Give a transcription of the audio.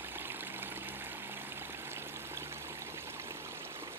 (no speech)